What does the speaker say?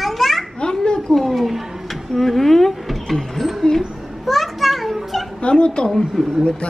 አለ እኮ። አልወጣሁም። ወጣ።